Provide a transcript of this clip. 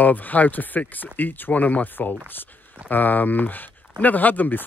Of how to fix each one of my faults. Never had them before.